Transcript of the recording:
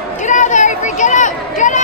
Get out of there, Avery! Get up! Get up!